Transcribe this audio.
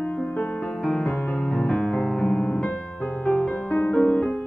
(no speech)